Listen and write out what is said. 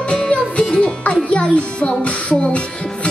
Меня в углу, а я едва ушел.